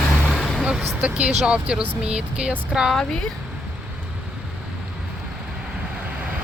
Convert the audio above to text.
Ось такі жовті розмітки яскраві.